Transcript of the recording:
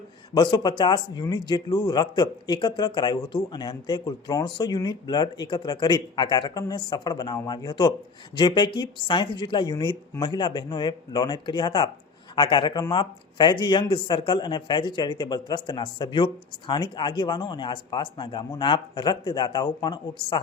250 unit જેટલું રક્ત એકત્ર કરાયું હતું અને અંતે કુલ 300 યુનિટ બ્લડ એકત્ર કરી આ કાર્યક્રમને સફળ બનાવવામાં આવ્યો હતો, જે પૈકી 60 જેટલા યુનિટ મહિલા બહેનોએ ડોનેટ કર્યા હતા. આ કાર્યક્રમમાં ફૈજ યંગ સર્કલ અને ફૈજ ચેરિટેબલ ટ્રસ્ટના સભ્યો, સ્થાનિક આગેવાનો અને આસપાસના ગામોના રક્તદાતાઓ પણ ઉત્સાહ.